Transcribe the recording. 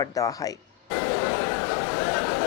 দেওয়া হয়।